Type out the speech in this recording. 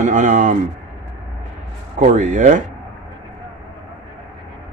And curry, yeah?